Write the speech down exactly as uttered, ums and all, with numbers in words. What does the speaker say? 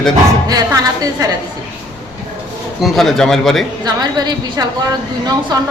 দিছে? হ্যাঁ, থানাতে ছেড়ে দিছে। কোনখানে জামাইয়ের বাড়ি? জামাইয়ের বাড়ি বিশালগড় দুই নং চন্দ্র।